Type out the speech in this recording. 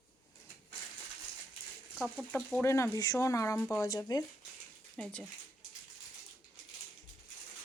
কাপড়টা পরে না ভীষণ আরাম পাওয়া যাবে। এই যে।